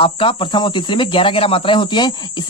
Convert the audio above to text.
आपका प्रथम और तीसरे में 11-11 मात्राएं होती हैं।